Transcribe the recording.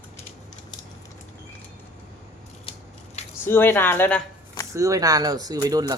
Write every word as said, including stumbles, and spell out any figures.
ซื้อไว้นานแล้วนะ ซื้อไว้นานแล้ว ซื้อไว้ด้นแล้ว.